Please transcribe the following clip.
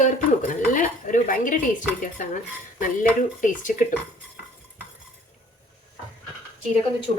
ചേർത്ത് നോക്കും, നല്ല ഒരു ഭയങ്കര ടേസ്റ്റ് വ്യത്യാസമാണ്, നല്ലൊരു ടേസ്റ്റ് കിട്ടും. ചീരക്കൊന്ന്.